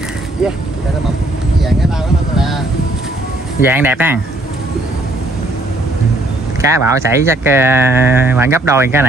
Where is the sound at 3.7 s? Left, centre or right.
Centre.